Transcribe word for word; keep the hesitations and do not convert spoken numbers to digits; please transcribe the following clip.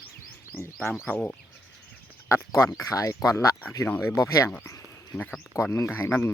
นี่ตามเขา อัดก้อนขายก้อนละพี่น้องเอ้ยบ่แพงหรอกนะครับก้อนหนึงก็ให้มัน